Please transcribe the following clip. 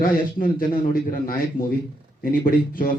ಎಷ್ಟು ಜನ ನೋಡಿದ್ದೀರಾ ನಾಯಕ್ movie? Anybody show?